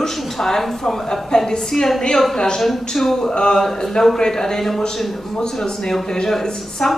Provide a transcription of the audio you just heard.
Time from appendiceal neoplasm to low-grade adenomucinous neoplasia is some.